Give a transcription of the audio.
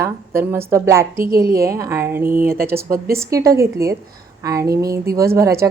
तर मस्त black tea केली आहे आणि त्याच्यासोबत बिस्किटं घेतली आहेत आणि मी दिवसभराच्या.